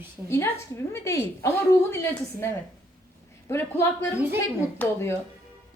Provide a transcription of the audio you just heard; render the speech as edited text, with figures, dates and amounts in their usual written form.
Bir şey. İlaç gibi mi? Değil. Ama ruhun ilacısın, evet. Böyle kulaklarımız pek Müzik mi? mutlu oluyor.